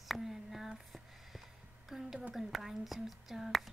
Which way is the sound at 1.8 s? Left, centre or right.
Centre.